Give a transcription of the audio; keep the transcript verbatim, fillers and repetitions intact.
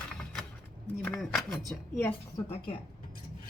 Niby, wiecie, jest to takie.